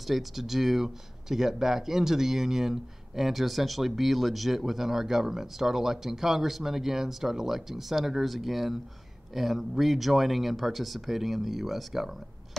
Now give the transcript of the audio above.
States to do to get back into the Union and to essentially be legit within our government. Start electing congressmen again, start electing senators again, and rejoining and participating in the U.S. government.